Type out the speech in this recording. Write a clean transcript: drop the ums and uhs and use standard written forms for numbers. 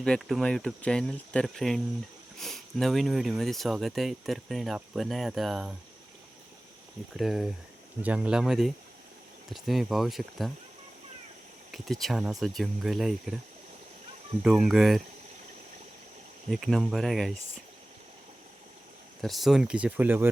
Back to my YouTube channel. तर friend, नवीन व्हिडिओमध्ये स्वागत आहे. तर फ्रेंड, आपण आहे आता इकडं जंगलामध्ये. तर तुम्ही पाहू शकता किती छान असं जंगल आहे इकडं, डोंगर एक नंबर आहे गाईस. तर सोनकीचे फुलं.